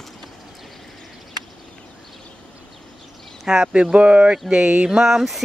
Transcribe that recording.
Happy birthday, Ma'am.